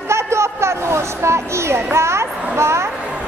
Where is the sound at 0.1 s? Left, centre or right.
Right.